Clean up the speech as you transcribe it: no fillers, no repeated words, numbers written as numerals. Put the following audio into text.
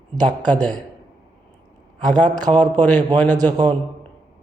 ধাক্কা দেয়। আঘাত খাওয়ার পরে ময়না যখন।